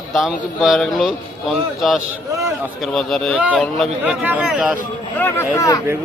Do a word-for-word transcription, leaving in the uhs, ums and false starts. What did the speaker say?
দাম কি বাইরে গেলো পঞ্চাশ আজকের বাজারে। করলা বিক্রি হচ্ছে পঞ্চাশ। এই যে বেগুন।